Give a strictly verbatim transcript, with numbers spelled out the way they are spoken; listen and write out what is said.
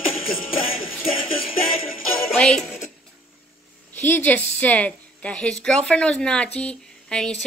'Cause Black Panther's back. Wait. He just said that his girlfriend was naughty, and he said.